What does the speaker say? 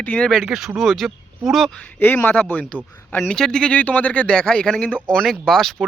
টিনের ব্যারিকেড শুরু হয়েছে পুরো এই মাথা পর্যন্ত। আর নিচের দিকে যদি তোমাদেরকে দেখাই, এখানে কিন্তু অনেক বাঁশ পড়ে।